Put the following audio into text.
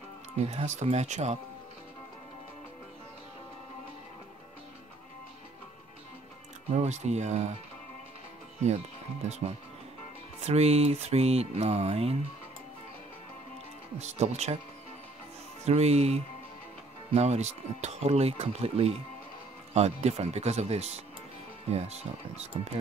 It has to match up. Where was the, yeah, this one. 3, 3, 9. Let's double check. 3. Now it is totally, completely different because of this. Yeah, so let's compare.